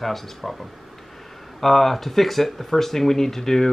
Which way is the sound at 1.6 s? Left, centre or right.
Centre.